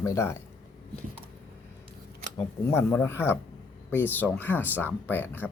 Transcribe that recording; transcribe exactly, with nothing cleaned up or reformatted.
ไม่ได้ หลวงปู่มั่นมรณภาพปี สองห้าสามแปด นะครับ